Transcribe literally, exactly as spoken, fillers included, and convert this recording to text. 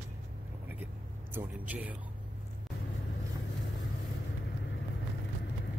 I don't want to get thrown in jail.